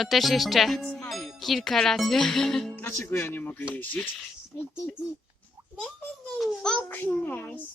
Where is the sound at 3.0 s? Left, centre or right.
Left.